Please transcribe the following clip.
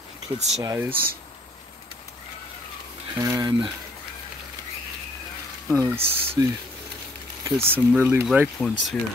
Good size. And let's see, get some really ripe ones here.